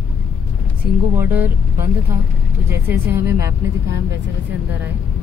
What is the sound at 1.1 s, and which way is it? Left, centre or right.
A woman's voice, centre.